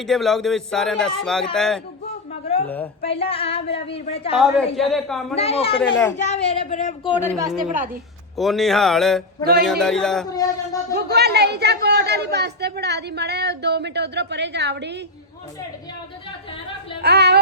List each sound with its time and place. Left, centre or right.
0.0 s speech: centre
3.0 s a man's voice: centre
4.4 s speech: centre
5.4 s a man's voice: centre
5.8 s speech: centre
6.1 s a man's voice: centre
7.2 s speech: centre
10.9 s speech: right
17.0 s speech: right